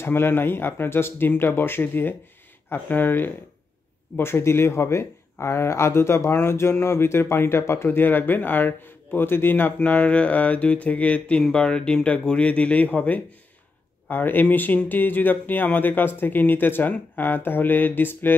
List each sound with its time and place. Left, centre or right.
0.0 s speech: left
4.2 s speech: left